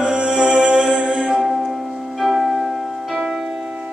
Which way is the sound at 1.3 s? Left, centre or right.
Centre.